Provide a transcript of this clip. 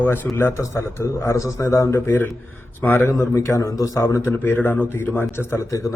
അവകാശമില്ലാത്ത സ്ഥലത്ത് RSS നേതാവിന്റെ പേരിൽ സ്മാരകം നിർമ്മിക്കാനോ എന്തോ സ്ഥാപനത്തിന് പേരിടാനോ തീരുമാനിച്ച സ്ഥലത്തേക്ക്.